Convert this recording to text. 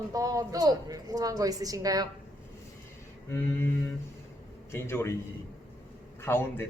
더 또 궁금한 거 있으신가요? 개인적으로 이 가운데.